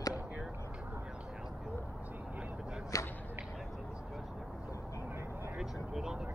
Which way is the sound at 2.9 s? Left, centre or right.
Left.